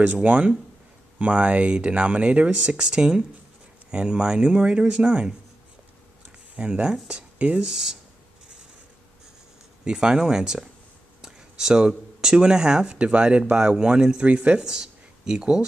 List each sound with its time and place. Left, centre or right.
0.0 s speech: right
6.5 s speech: right
7.6 s speech: centre
9.8 s speech: centre
14.7 s speech: centre